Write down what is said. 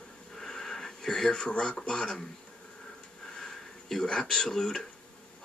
You're here for rock bottom. You absolute.